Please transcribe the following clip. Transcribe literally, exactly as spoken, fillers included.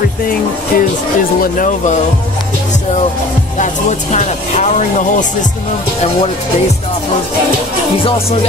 Everything is, is Lenovo, so that's what's kind of powering the whole system and what it's based off of. He's also got